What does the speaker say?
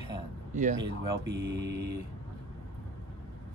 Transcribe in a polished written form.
Pen. Yeah. It will be.